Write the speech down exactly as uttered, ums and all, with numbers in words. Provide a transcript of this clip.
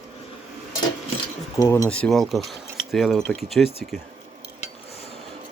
У кого на сівалках стояли отакі чистики.